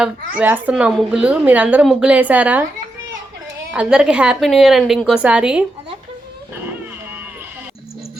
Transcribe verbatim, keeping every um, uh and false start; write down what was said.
వేస్తున్నాం ముగ్గులు. మీరందరూ ముగ్గులు వేసారా? అందరికీ happy new year అండి ఇంకోసారి.